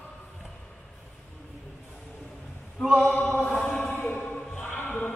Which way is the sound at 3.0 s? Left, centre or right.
Left.